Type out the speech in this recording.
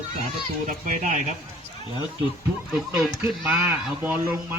สาประตูรับไม่ได้ครับ แล้วจุดพลุโด่งๆขึ้นมา เอาบอลลงมา